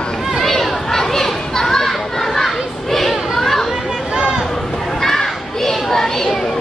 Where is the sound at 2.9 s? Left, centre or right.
Centre.